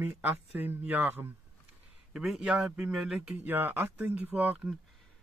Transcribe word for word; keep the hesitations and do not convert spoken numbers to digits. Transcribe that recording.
Mit achtzehn Jahren. Ich bin, ja, bin mir letztes Jahr achtzehn geworden.